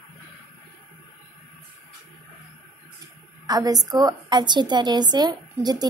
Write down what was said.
अब इसको अच्छी तरह से जितनी।